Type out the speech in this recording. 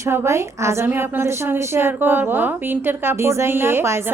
সবাই। আজ আমি আপনাদের সঙ্গে শেয়ার করব প্রিন্টের কাপড় দিয়ে পায়জামা।